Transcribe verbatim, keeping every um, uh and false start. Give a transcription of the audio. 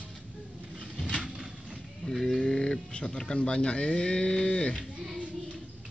Wih, pesawat Arkan banyak eh.